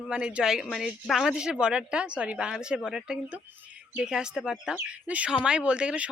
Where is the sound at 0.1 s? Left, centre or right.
Centre.